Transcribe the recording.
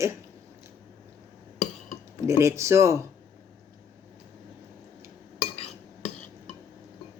Diretso.